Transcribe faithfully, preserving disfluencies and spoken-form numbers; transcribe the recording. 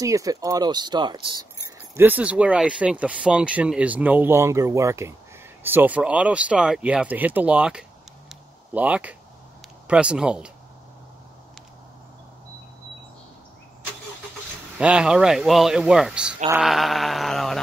See if it auto starts. This is where I think the function is no longer working. So for auto start, you have to hit the lock, lock, press and hold. Ah, all right, well, it works. Ah, I don't know.